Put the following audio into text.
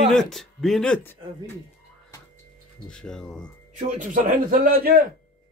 بينت بينت. ما شاء الله. شو أنتم مصلحين الثلاجة؟